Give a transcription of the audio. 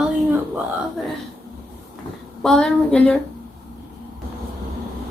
Bağlayayım mı bari? Bağlıyorum, geliyorum.